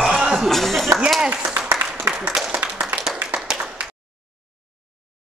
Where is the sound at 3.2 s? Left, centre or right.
Right.